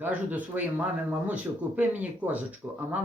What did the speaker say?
Кажу до своєї мами: "Мамусю, купи мені козочку", а мама.